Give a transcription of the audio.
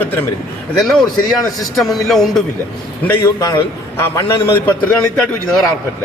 பத்திரம் இருக்கு. இதெல்லாம் ஒரு சரியான சிஸ்டமும் இல்லை, ஒன்றும் இல்லை. இன்றைக்கு நாங்கள் மண் அனுமதி பத்திரத்தை நித்தாட்டி வச்சு.